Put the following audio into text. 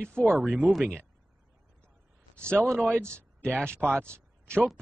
Before removing it. Solenoids, dashpots, choke